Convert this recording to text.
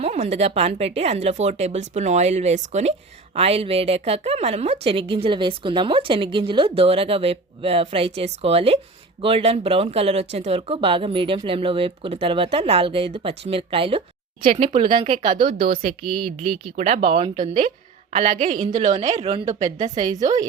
ముందుగా పాన్ పెట్టి అందులో 4 table spoon oil వేసుకొని, ఆయిల్ వేడెక్కాక మనము శనగ్గింజలు వేసుకుందాము. శనగ్గింజలు దోరగా ఫ్రై చేసుకోవాలి. Golden brown colour వచ్చేంత వరకు బాగా మీడియం ఫ్లేమ్లో వేపుకున్న తర్వాత 4-5 పచ్చిమిరపకాయలు. చట్నీ పులగంకే కాదు, దోశకి ఇడ్లీకి కూడా బాగుంటుంది. అలాగే ఇందులోనే 2 పెద్ద సైజు